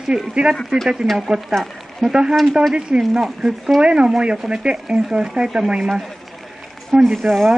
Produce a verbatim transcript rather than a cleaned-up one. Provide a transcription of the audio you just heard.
いちがつついたちに起こった能登半島地震の復興への思いを込めて演奏したいと思います。本日は。